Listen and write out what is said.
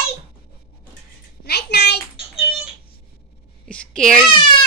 Night night. Scared.